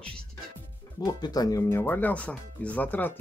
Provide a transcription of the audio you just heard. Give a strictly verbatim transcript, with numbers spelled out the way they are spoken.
Чистить. Блок питания у меня валялся. Из затрат.